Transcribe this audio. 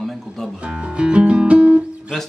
Flamenco double.